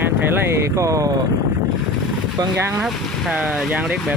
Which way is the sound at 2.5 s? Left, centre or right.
Right.